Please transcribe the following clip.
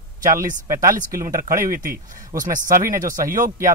40-45 kilometre खड़ी हुई थी, उसमें सभी ने जो सहयोग किया।